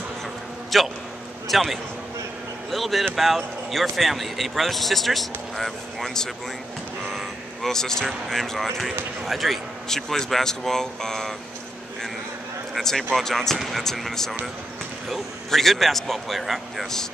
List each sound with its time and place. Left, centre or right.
0.7 s speech: centre
7.1 s vehicle: centre
8.3 s speech: centre
12.7 s speech: centre
13.6 s speech: centre